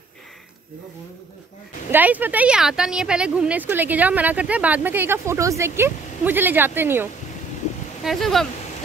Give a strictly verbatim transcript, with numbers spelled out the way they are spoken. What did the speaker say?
Guys पता है ये आता नहीं है, पहले घूमने इसको लेके जाओ मना करते हैं, बाद में कहेगा फोटोज देख के मुझे ले जाते नहीं हो। है शुभम?